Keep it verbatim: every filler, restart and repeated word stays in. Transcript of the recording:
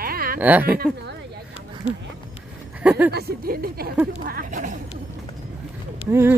Hả? Hai năm nữa là vợ chồng mình khỏe. Có xin đi theo chú ba.